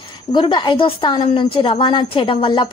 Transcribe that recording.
గురుడు 5వ స్థానం నుంచి రవాణా చేయడం వల్ల.